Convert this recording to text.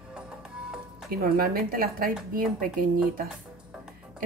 Y normalmente las trae bien pequeñitas.